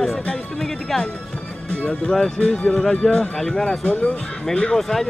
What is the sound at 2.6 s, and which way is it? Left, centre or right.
Speech, left.